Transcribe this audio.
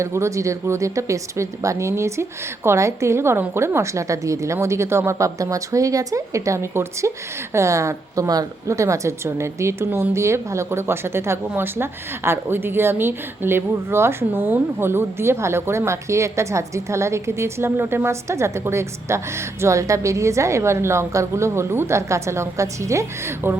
গুঁড়ো, জিরের গুঁড়ো দিয়ে একটা পেস্ট বানিয়ে নিয়েছি। কড়ায় তেল গরম করে মশলাটা দিয়ে দিলাম। ওদিকে তো আমার পাবদা মাছ হয়ে গেছে, এটা আমি করছি তোমার লোটে মাছের জন্যে। দিয়ে একটু নুন দিয়ে ভালো করে কষাতে থাকবো মশলা। আর ওইদিকে আমি লেবুর রস, নুন, হলুদ দিয়ে ভালো করে মাখিয়ে একটা ঝাঁঝরি থালা রেখে দিয়েছিলাম লোটে মাছটা, যাতে করে এক্সট্রা জলটা বেরিয়ে যায়। এবার লঙ্কারগুলো হলুদ আর কাঁচা লঙ্কা চিড়ে ওর।